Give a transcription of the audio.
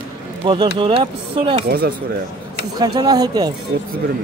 Bozor so'rayapsiz, so'rayapsiz. Bozor so'rayapti. Siz qancha narx aytyapsiz? 31 ming.